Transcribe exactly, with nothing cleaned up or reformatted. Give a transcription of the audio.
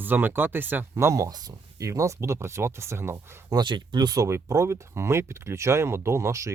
Замикатися на масу. І в нас буде працювати сигнал. Значить, плюсовий провід ми підключаємо до нашої.